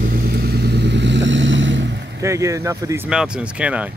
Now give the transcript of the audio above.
Can't get enough of these mountains, can I?